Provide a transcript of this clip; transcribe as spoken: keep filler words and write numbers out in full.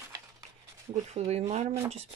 Good for the environment. Just